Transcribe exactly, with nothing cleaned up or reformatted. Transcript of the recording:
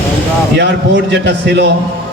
Airport যেটা ছিল।